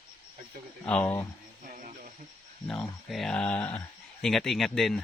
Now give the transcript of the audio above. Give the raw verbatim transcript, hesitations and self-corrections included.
Oo. No, kaya ingat-ingat din.